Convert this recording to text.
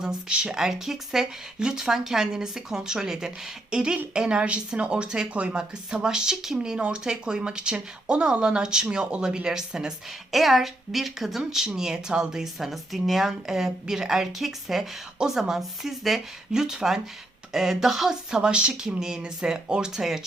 Kişi erkekse lütfen kendinizi kontrol edin. Eril enerjisini ortaya koymak, savaşçı kimliğini ortaya koymak için ona alan açmıyor olabilirsiniz. Eğer bir kadın için niyet aldıysanız, dinleyen bir erkekse o zaman siz de lütfen daha savaşçı kimliğinizi ortaya